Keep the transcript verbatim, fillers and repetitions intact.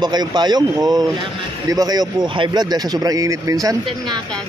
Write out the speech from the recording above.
Ba kayong payong o di ba kayo po high blood dahil sa sobrang init minsan? Minsan nga.